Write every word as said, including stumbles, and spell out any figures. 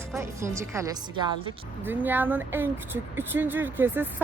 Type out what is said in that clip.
İkinci kalesi geldik. Dünyanın en küçük üçüncü ülkesi.